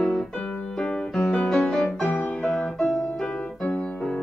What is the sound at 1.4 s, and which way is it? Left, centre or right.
Music, centre.